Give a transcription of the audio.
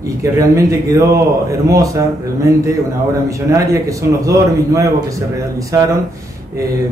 Y que realmente quedó hermosa, realmente una obra millonaria, que son los dormis nuevos que se realizaron.